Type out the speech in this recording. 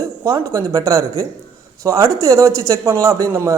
Quant கொஞ்சம் பெட்டராக இருக்குது. ஸோ அடுத்து எதை வச்சு செக் பண்ணலாம் அப்படின்னு நம்ம